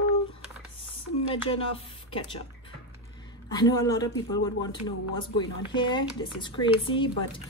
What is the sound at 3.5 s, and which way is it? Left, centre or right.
Speech, centre.